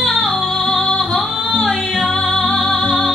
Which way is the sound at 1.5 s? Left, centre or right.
Centre.